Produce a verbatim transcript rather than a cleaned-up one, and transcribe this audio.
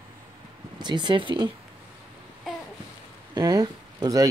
See Siffy? Eh? Was that